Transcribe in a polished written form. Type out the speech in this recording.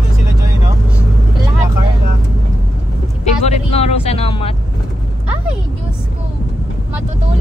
Sila Joy, no? Lahat. Sila Carla. Si Patrick. Favorite mo, Rose, ano, Matt? Ay, Diyos ko. Matutulog.